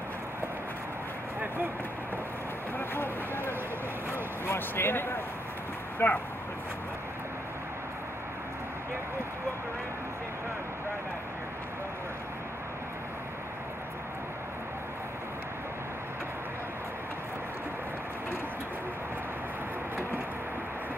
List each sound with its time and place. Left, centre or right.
2.9 s a sound: left
4.1 s vehicle: left
6.0 s speech: left